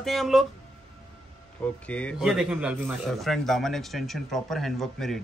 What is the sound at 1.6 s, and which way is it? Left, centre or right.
Speech, centre.